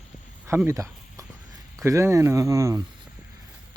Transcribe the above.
합니다. 그전에는.